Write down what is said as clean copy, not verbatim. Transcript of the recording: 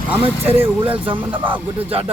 அமைச்சரே ஊழல் சம்பந்தமாக குற்றச்சாட்டு.